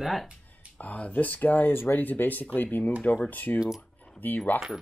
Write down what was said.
That this guy is ready to basically be moved over to the rocker.